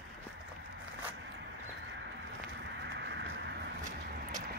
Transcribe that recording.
(no speech)